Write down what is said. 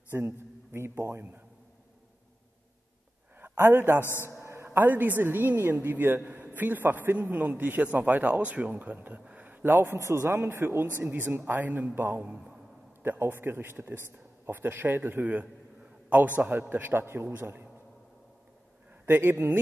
Sind wie Bäume. All das, all diese Linien, die wir vielfach finden und die ich jetzt noch weiter ausführen könnte, laufen zusammen für uns in diesem einen Baum, der aufgerichtet ist auf der Schädelhöhe außerhalb der Stadt Jerusalem, der eben